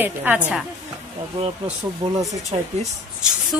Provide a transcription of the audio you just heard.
আচ্ছা। তারপর আপনার স্যুপ বোল আছে 6 পিস।